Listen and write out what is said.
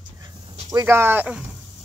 We got.